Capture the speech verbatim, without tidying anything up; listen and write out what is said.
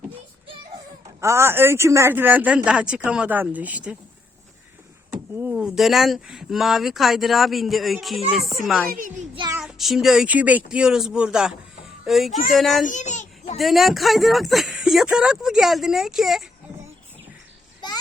Aa, Öykü merdivenden daha çıkamadan düştü. Uuu, dönen mavi kaydırağa bindi Öykü ile Simay. Bineceğim. Şimdi Öykü'yü bekliyoruz burada. Öykü dönen dönen kaydırakta yatarak mı geldin Öykü? Evet.